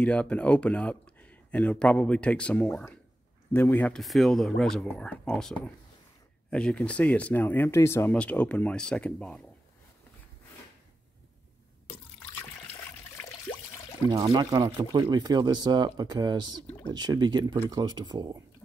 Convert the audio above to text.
Heat up and open up, and it'll probably take some more. Then we have to fill the reservoir also. As you can see, it's now empty, so I must open my second bottle. Now, I'm not going to completely fill this up because it should be getting pretty close to full.